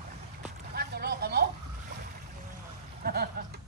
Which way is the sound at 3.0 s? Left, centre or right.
Right.